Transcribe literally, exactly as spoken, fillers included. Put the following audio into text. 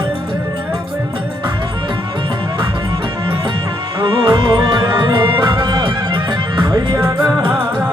આવો આવો મારા હૈયાના.